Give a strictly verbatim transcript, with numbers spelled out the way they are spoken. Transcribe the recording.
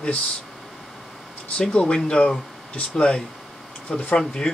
This single window display for the front view.